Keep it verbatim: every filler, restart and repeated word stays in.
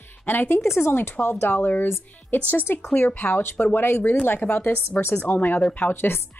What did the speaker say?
And I think this is only twelve dollars. It's just a clear pouch, but what I really like about this versus all my other pouches